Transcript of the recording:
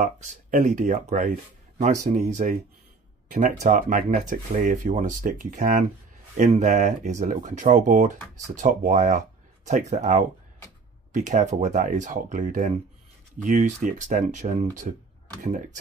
Lux LED upgrade, nice and easy. Connect up magnetically if you want to stick, you can. In there is a little control board. It's the top wire. Take that out. Be careful where that is hot glued in. Use the extension to connect.